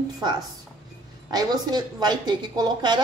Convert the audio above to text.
Muito fácil. Aí você vai ter que colocar